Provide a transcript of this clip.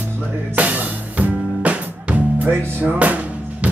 Flex my patience.